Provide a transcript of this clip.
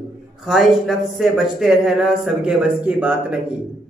ख्वाहिश नफ्स से बचते रहना सबके बस की बात नहीं।